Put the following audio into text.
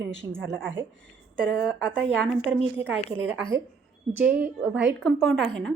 Finishing झालं आहे. तर आता यानंतर मी इथे काय केलेलं आहे, जे व्हाईट कंपाऊंड आहे ना.